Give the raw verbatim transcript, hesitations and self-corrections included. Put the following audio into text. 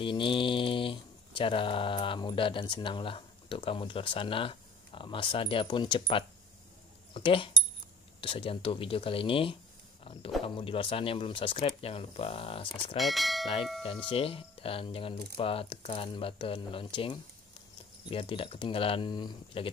Ini cara mudah dan senang lah untuk kamu di luar sana. Masa dia pun cepat. Oke, itu saja untuk video kali ini. Untuk kamu di luar sana yang belum subscribe, jangan lupa subscribe, like, dan share. Dan jangan lupa tekan button lonceng biar tidak ketinggalan bila kita.